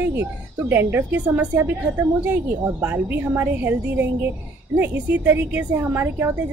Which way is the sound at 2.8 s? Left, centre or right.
Right.